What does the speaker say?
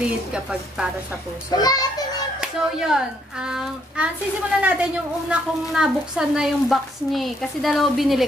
Kapag para sa puso. So, yun. Sisimulan natin yung una kong nabuksan na yung box niya eh. Kasi dalawa binili.